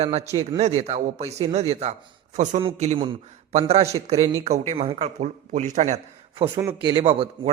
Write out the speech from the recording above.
Check न देता व पैसे न देता फसवणूक केली म्हणून 15 शेतकऱ्यांनी कवठे महांकाळ पोलीस ठाण्यात फसवणूक केल्याबाबत गुन्हा.